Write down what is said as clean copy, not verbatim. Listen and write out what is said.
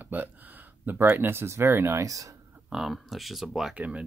But the brightness is very nice. That's just a black image.